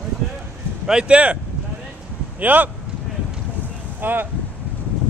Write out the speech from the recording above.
Right there. Yep.